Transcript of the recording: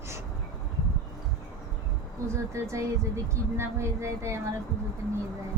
পুজোতে যাই যদি কিডন্যাপ হয়ে যায়, তাই আমার পুজোতে নিয়ে যায়।